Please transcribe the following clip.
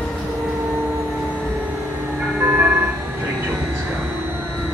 Fričovická.